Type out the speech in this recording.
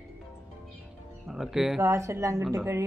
അതൊക്കെ കാശെല്ലാം കിട്ടിക്കഴിയുമ്പോൾ.